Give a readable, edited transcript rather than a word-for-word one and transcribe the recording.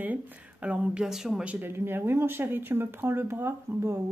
Alors bien sûr, moi j'ai la lumière. Oui mon chéri, tu me prends le bras? Bah.